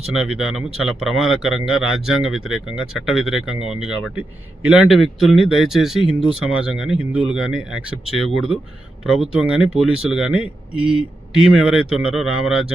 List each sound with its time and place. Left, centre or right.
0.1 s speech: centre